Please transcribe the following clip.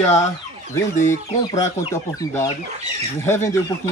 Vender, comprar quando tem oportunidade, revender um pouquinho.